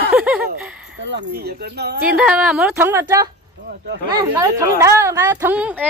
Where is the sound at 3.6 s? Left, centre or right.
Right.